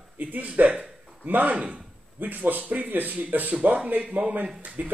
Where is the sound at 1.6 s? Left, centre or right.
Right.